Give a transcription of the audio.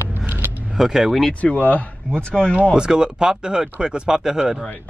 Okay, we need to, What's going on? Let's go look, pop the hood quick. Let's pop the hood. All right.